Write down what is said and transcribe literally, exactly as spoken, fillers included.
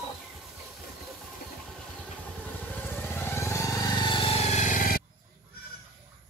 (no speech)